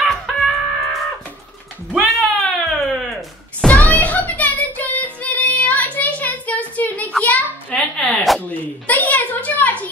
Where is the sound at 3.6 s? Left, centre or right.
Left.